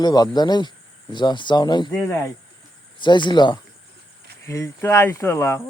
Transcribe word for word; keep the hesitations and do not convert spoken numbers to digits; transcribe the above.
ভাত দেয় নাই, যা চাও নাই? দে নাই। চাইছিলা? চাইছিলাম।